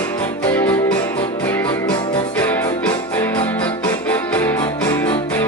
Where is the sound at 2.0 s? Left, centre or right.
Centre.